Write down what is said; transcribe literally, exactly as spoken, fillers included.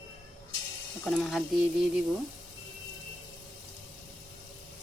এখন আমার হাত দিয়ে দিয়ে দিব।